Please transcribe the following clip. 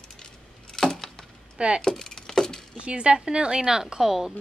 But he's definitely not cold.